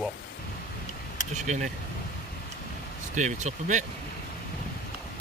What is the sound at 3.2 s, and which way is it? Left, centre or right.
Speech, right.